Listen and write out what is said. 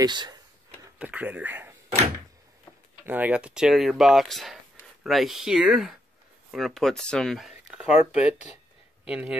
The critter. Now I got the terrier box right here. We're going to put some carpet in here.